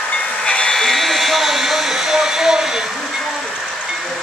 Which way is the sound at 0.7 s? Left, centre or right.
Centre.